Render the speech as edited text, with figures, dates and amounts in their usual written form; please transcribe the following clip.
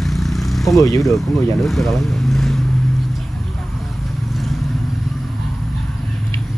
Có người giữ được, có người nhà nước người ta lấy rồi.